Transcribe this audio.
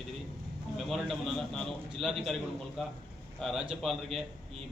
ಇದ್ದೀವಿ. ಮೆಮೊರಂಡಮ್ನ ನಾನು ಜಿಲ್ಲಾಧಿಕಾರಿಗಳ ಮೂಲಕ ರಾಜ್ಯಪಾಲರಿಗೆ ಈ.